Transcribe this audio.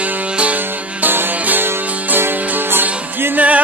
Yine.